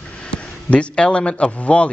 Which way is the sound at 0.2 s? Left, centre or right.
Centre.